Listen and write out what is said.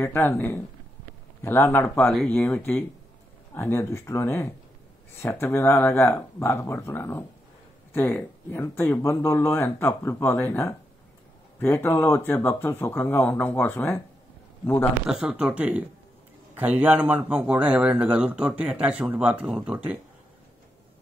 పీఠాన్ని ఎలా నడపాలి ఏమిటి అనే దృష్టిలోనే శతవిధాలుగా బాధపడుతున్నాను. అయితే ఎంత ఇబ్బందుల్లో ఎంత అప్పుల పాలైనా పీఠంలో వచ్చే భక్తులు సుఖంగా ఉండడం కోసమే 3 అంతస్తులతోటి కళ్యాణ మండపం కూడా 22 గదులతోటి అటాచ్మెంట్ బాత్రూమ్లతోటి.